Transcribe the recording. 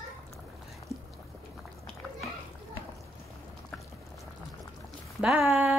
Bye!